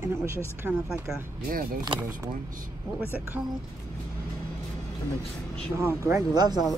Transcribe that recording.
And it was just kind of like a... Yeah, those are those ones. What was it called? Oh, Greg loves all.